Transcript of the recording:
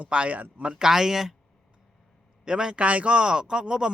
ไปอ่ะมันไกลไง ใช่ไหมไกลก็งบประ